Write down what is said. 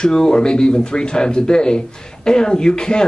2 or maybe even 3 times a day, and you can